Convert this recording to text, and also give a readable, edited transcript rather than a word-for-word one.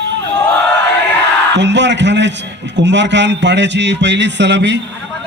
कुंभारखान पाड्याची पहिलीच सलामी.